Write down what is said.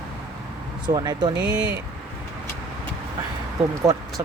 ส่วนในตัวนี้ ปุ่มกด